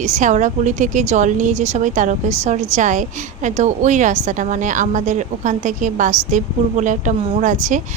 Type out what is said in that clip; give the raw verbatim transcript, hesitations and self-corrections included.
শেওড়াফুলি থেকে জল নিয়ে যে সবাই তারকেশ্বর যায়, তো ওই রাস্তাটা, মানে আমাদের ওখান থেকে বাসুদেবপুর বলে একটা মোড় আছে।